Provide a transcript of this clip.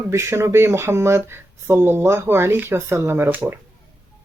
বিশ্বনবী মুহাম্মদ সাল্লাল্লাহু আলাইহি ওয়াসাল্লামের ওপর।